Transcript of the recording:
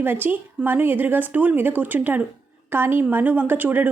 వచ్చి మను ఎదురుగా స్టూల్ మీద కూర్చుంటాడు. కానీ మను వంక చూడడు.